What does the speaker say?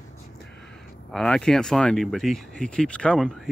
And I can't find him, but he keeps coming.